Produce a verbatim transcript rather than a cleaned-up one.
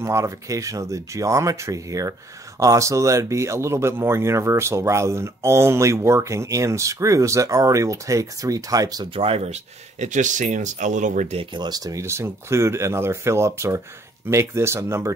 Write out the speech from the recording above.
Modification of the geometry here, uh, so that it'd be a little bit more universal rather than only working in screws that already will take three types of drivers. It just seems a little ridiculous to me. Just include another Phillips or make this a number